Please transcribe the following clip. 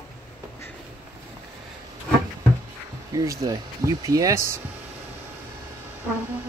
Here's the UPS.